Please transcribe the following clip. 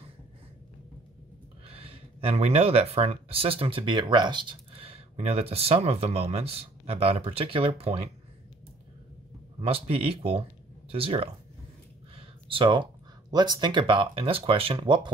And we know that for a system to be at rest, we know that the sum of the moments about a particular point must be equal to 0. So let's think about, in this question, what